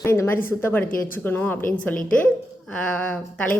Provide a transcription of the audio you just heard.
இந்த மாதிரி சுத்தப்படுத்தி வச்சுக்கணும் அப்படின்னு சொல்லிட்டு தலை.